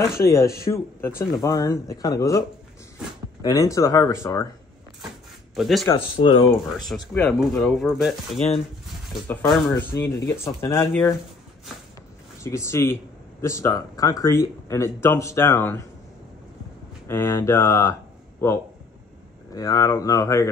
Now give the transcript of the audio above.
Actually a chute that's in the barn that kind of goes up and into the Harvestore. But this got slid over, so we gotta move it over a bit again because the farmers needed to get something out here. So you can see this is the concrete and it dumps down. And well, I don't know how you're